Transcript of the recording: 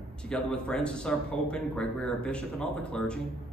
Together with Francis our Pope and Gregory our Bishop and all the clergy.